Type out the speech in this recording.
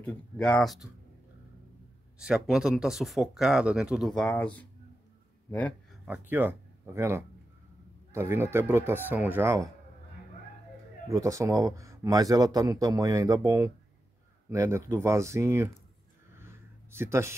Gasto. Se a planta não tá sufocada dentro do vaso, né? Aqui, ó, tá vendo? Tá vindo até brotação já, ó. Brotação nova, mas ela tá num tamanho ainda bom, né? Dentro do vasinho. Se tá